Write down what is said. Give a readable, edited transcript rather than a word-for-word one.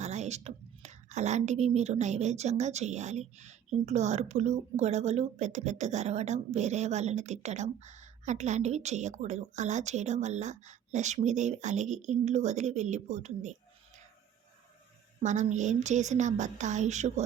చాలా ఇష్టం. అలాంటివి మీరు నైవేద్యంగా చేయాలి. ఇంట్లో అరుపులు, గొడవలు, పెద్ద పెద్దగా అరవడం, వేరే వాళ్ళని తిట్టడం అట్లాంటివి చేయకూడదు. అలా చేయడం వల్ల లక్ష్మీదేవి అలిగి ఇండ్లు వదిలి వెళ్ళిపోతుంది. మనం ఏం చేసినా భర్త ఆయుష్.